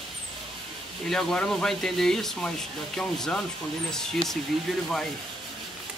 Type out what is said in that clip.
Ele agora não vai entender isso, mas daqui a uns anos, quando ele assistir esse vídeo, ele vai.